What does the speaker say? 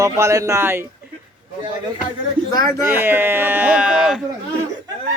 কপালে নাই। Yeah.